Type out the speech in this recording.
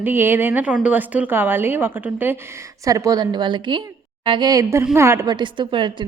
ఏదైనా రెండు వస్తువులు కావాలి, ఒకటి ఉంటే సరిపోదండి వాళ్ళకి. అలాగే ఇద్దరు ఆట పట్టిస్తూ.